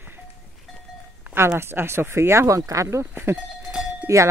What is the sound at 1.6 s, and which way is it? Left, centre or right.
Wind chime, right.